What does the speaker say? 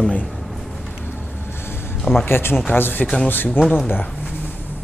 Também. A maquete, no caso, fica no segundo andar.